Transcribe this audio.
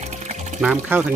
น้ำเข้าทาง